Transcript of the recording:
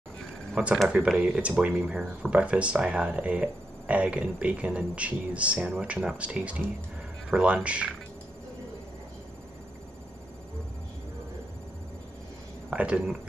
What's up, everybody? It's your boy Meme here. For breakfast, I had a egg and bacon and cheese sandwich, and that was tasty. For lunch, I didn't